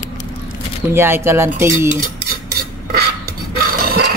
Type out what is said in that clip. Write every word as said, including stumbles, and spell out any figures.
คุณยายการันตี